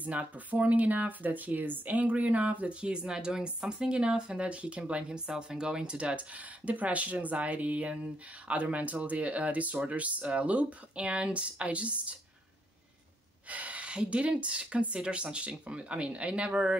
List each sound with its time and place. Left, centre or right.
0.0 s speech: right
2.8 s speech: right
5.9 s speech: right
13.5 s speech: right